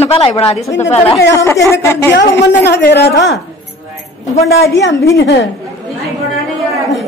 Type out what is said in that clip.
पहला ही बना दी सबसे पहला। हम तेरे कर दिया, मन ना बेरा था, बना दिया हम भी ने।